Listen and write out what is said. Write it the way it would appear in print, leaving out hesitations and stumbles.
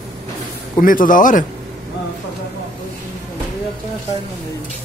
Comer toda hora? Não, fazer alguma coisa que não comer e até a carne no meio.